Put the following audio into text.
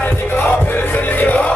Nigga up, nigga up.